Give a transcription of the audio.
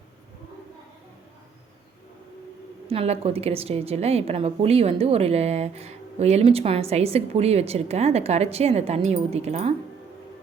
நல்லா கொதிக்கிற ஸ்டேஜில் இப்போ நம்ம புளி வந்து ஒரு எலுமிச்சை பழம் சைஸுக்கு புளி வச்சுருக்கேன். அதை கரைச்சி அந்த தண்ணியை ஊற்றிக்கலாம்.